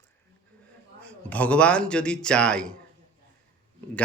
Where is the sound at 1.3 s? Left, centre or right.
Centre.